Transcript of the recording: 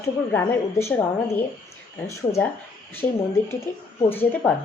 অষ্টপুর গ্রামের উদ্দেশ্যে রওনা দিয়ে সোজা সেই মন্দিরটিতে পৌঁছে যেতে পারব।